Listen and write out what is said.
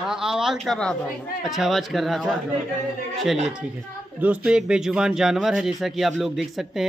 हाँ, आवाज़ कर रहा था। अच्छा, आवाज़ कर रहा था। चलिए ठीक है दोस्तों, एक बेजुबान जानवर है जैसा कि आप लोग देख सकते हैं।